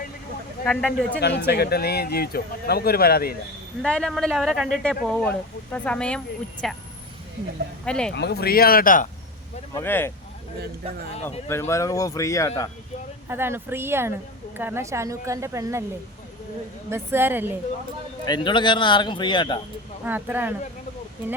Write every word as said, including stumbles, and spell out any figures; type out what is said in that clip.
Content വെച്ച് നീ ചെയ്യും. കണ്ടിട്ട് നീ ജീവിച്ചോ, നമുക്കൊരു പരാതിയില്ല. എന്തായാലും നമ്മൾ അവരെ കണ്ടിട്ടേ പോവുള്ളൂ. ഇപ്പൊ സമയം ഉച്ച അല്ലേ? നമുക്ക് ഫ്രീ ആണ് കേട്ടാ. നമുക്കേ പെരുമ്പാവൂരൊക്കെ പോകാൻ ഫ്രീ ആട്ടാ. അതാണ്, ഫ്രീ ആണ്. കാരണം ഷാനൂഖാന്റെ പെണ്ണല്ലേ, ബസ്സുകാരല്ലേ. എന്റെ കൂടെ കയറുന്ന ആർക്കും ഫ്രീ ആട്ടാ. ആ, അത്രയാണ്. പിന്നെ.